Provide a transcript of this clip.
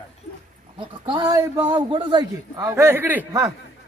काय बा, अवघडच आहे की. ए, इकडे. हा.